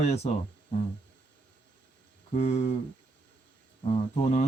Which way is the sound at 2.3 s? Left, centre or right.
Left.